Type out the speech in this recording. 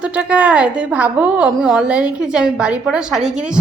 টাকায়। তুমি ভাবো, আমি অনলাইনে কিনেছি, আমি বাড়ি পরা শাড়ি কিনি।